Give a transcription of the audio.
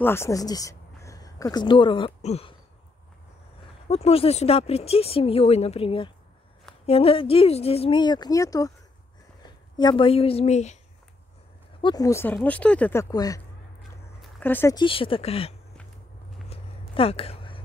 Классно здесь. Как здорово. Вот можно сюда прийти с семьей, например. Я надеюсь, здесь змеек нету. Я боюсь змей. Вот мусор. Ну что это такое? Красотища такая. Так.